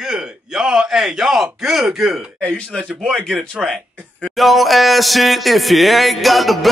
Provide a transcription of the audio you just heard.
Good. Y'all, hey, y'all good, good. Hey, you should let your boy get a track. Don't ask shit if you ain't got the.